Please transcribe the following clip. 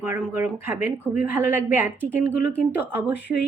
গরম গরম খাবেন, খুবই ভালো লাগবে। আর চিকেনগুলো কিন্তু অবশ্যই।